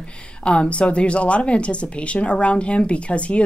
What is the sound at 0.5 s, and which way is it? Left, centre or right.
Speech, left.